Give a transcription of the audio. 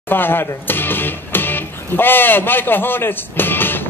Fire hydrant. Oh, Michael Honich.